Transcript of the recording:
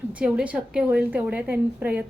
जेवढे शक्य होईल तेवढ्या त्यांनी प्रयत्न.